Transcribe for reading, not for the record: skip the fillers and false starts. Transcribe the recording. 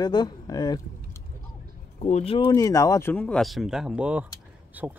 그래도 꾸준히 나와주는 것 같습니다. 뭐.